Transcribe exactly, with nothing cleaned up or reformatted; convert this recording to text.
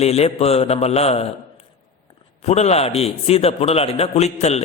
இப்போ நம்மெல்லாம் புனலாடி, சீத புனலாடினா குளித்தல்.